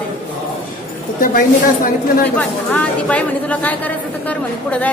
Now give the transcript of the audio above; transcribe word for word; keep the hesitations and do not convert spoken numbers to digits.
तर त्या बाईने काय सांगितलं नाही का? ती बाई- हा, ती बाई म्हणे तुला काय करायचं तर कर म्हणे, पुढे जाय.